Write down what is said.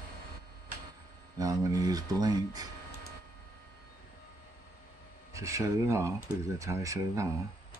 Now I'm going to use blink to shut it off, because that's how I shut it off.